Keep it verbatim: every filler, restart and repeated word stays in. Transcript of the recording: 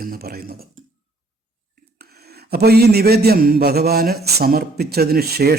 എന്ന് പറയുന്നത്. അപ്പോൾ ഈ നിവേദ്യം ഭഗവാന് സമർപ്പിച്ചതിന് ശേഷം.